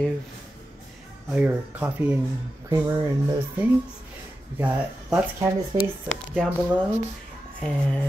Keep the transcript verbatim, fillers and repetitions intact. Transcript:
All your coffee and creamer and those things. We got lots of cabinet space down below, and.